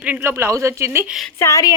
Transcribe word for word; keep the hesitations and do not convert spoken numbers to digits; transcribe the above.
ప్రింట్లో బ్లౌజ్ వచ్చింది. శారీ.